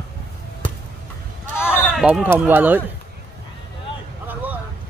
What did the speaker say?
Bóng không qua lưới.